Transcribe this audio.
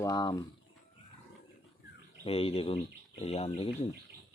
আম, এই দেখুন, এই আম দেখেছেন?